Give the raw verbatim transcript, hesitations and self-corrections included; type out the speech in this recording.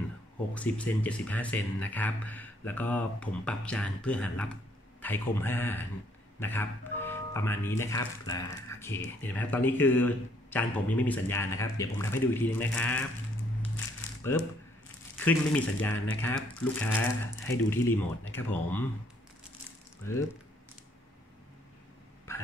หกสิบ เซน เจ็ดสิบห้า เซนนะครับ แล้วก็ผมปรับจานเพื่อหันรับไทยคม ห้า นะครับ ประมาณนี้นะครับแล้วโอเคเห็นไหมครับตอนนี้คือจานผมยังไม่มีสัญญาณนะครับ เดี๋ยวผมทำให้ดูอีกทีนึงนะครับ ปึ๊บ ขึ้นไม่มีสัญญาณนะครับ ลูกค้าให้ดูที่รีโมทนะครับผม ปึ๊บ